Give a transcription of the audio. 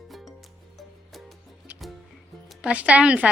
First time.